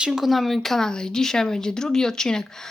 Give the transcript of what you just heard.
Odcinku na moim kanale. Dzisiaj będzie drugi odcinek.